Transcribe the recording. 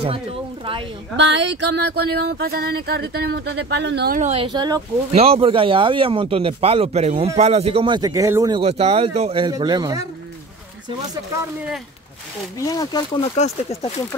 Mató un rayo. Va, y como cuando íbamos pasando en el carrito en el montón de palos, no, eso lo cubre. No, porque allá había un montón de palos, pero en un palo así como este, que es el único que está alto, es el problema. Se va a secar, mire. O bien aquel conacaste que está aquí enfrente.